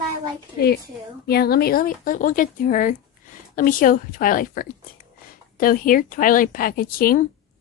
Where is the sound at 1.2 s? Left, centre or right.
Left.